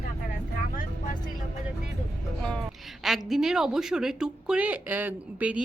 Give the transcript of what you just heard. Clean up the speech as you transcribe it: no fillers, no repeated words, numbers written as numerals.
ঢাকা রাস্তা, আমাদের পাশ থেকে ইলামবাজার দিয়ে ঢুকতো। একদিনের অবসরে টুক করে বেরিয়ে।